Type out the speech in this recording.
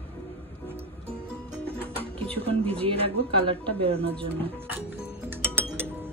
কিছুক্ষণ ভিজিয়ে রাখবো কালারটা বেরোনোর জন্য।